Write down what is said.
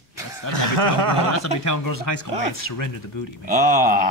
That's what I be telling girls in high school, man. Surrender the booty, man.